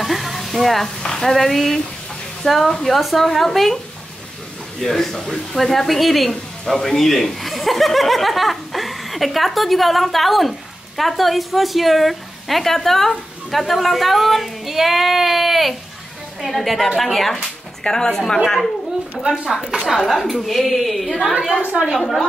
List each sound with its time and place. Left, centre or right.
0.0 s sizzle: centre
0.9 s a woman's voice: centre
17.8 s speech: centre
19.2 s a woman's voice: centre
19.9 s a woman's voice: centre